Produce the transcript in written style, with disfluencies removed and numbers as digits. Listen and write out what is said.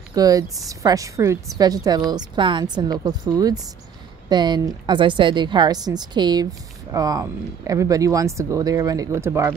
Goods, fresh fruits, vegetables, plants, and local foods. Then, as I said, the Harrison's Cave. Everybody wants to go there when they go to Barbados.